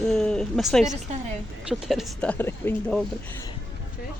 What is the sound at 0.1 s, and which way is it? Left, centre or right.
Speech, centre.